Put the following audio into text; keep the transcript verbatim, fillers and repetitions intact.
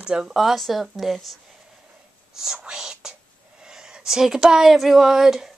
Of awesomeness. Sweet. Say goodbye, everyone.